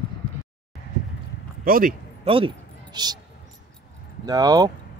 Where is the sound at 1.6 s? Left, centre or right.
Right.